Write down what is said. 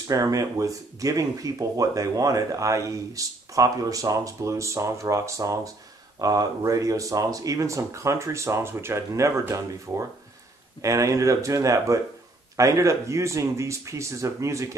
Experiment with giving people what they wanted, i.e. popular songs, blues songs, rock songs, radio songs, even some country songs, which I'd never done before. And I ended up doing that, but I ended up using these pieces of music.